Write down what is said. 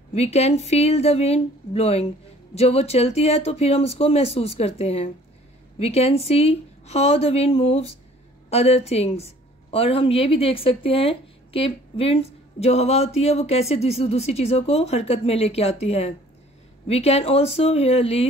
We can feel the wind blowing. जब वो चलती है तो फिर हम उसको महसूस करते हैं। We can see how the wind moves other things. और हम ये भी देख सकते हैं कि विंड, जो हवा होती है, वो कैसे दूसरी दूसरी चीज़ों को हरकत में लेके आती है। We can also hear leaves.